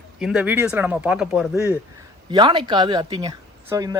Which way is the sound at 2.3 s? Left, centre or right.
Centre.